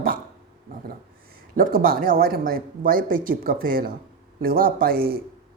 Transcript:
บะนะพี่น้อง รถกระบะเนี่ยเอาไว้ทำไมไว้ไปจิบกาแฟเหรอหรือว่าไป